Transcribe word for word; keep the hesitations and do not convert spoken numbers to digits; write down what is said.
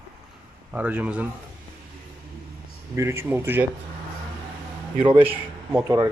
Aracımızın bir nokta üç Multijet Euro beş motor.